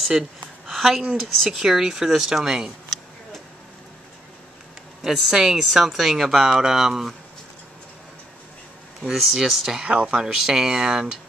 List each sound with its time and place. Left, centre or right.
0.7 s a sound: centre
1.5 s speech: centre
5.0 s speech: centre
9.0 s speech: centre
9.8 s speech: right